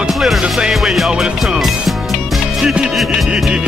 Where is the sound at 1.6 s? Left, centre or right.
Centre.